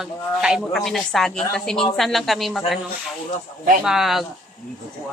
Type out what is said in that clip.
Kain mo kami ng saging kasi minsan lang kami mag.